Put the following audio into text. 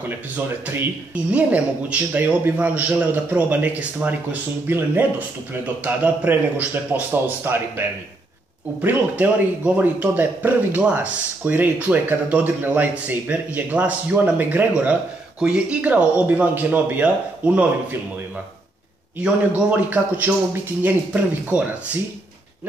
Epizode 3 i nije nemoguće da je Obi-Wan želeo da proba neke stvari koje su mu bile nedostupne do tada pre nego što je postao stari Ben. U prilog teoriji govori i to da je prvi glas koji Rey čuje kada dodirne lightsaber je glas Ewana McGregora koji je igrao Obi-Wan Kenobija u novim filmovima. I on joj govori kako će ovo biti njeni prvi koraci.